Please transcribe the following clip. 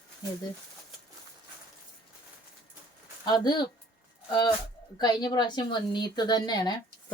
ഇത് അത് കഴിഞ്ഞ പ്രാവശ്യം വന്നീത്ത തന്നെയാണ്.